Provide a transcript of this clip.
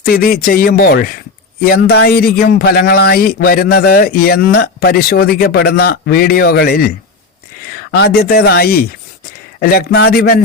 സ്ഥിതി ചെയ്യുമ്പോൾ എന്തായിരിക്കും ഫലങ്ങളായി വരുന്നത് എന്ന് പരിശോധിക്കപ്പെടുന്ന വീഡിയോകളിൽ ആദ്യത്തേതായി ലഗ്നാധിപൻ.